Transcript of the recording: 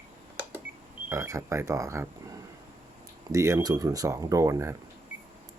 ถัดไปต่อครับ DM 002โดรนนะฮะ